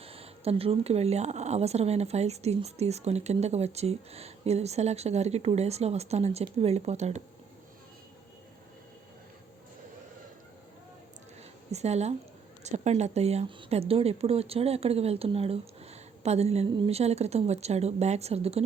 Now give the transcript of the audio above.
తన రూమ్కి వెళ్ళి అవసరమైన ఫైల్స్ థింగ్స్ తీసుకొని కిందకు వచ్చి విశాలాక్ష గారికి 2 డేస్లో వస్తానని చెప్పి వెళ్ళిపోతాడు. విశాల: చెప్పండి అత్తయ్య, పెద్దోడు ఎప్పుడు వచ్చాడు? ఎక్కడికి వెళ్తున్నాడు? 10 నిమిషాల క్రితం వచ్చాడు. బ్యాగ్ సర్దుకుని.